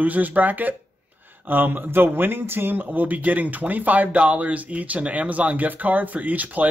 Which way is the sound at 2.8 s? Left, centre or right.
Right.